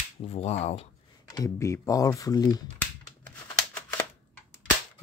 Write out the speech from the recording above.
Wow, heavy powerfully.